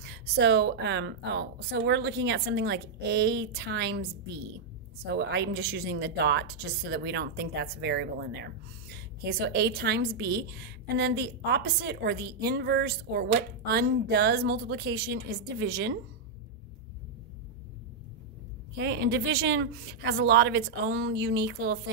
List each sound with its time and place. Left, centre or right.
0.0 s a woman's voice: right
5.0 s a woman's voice: right
18.8 s a woman's voice: right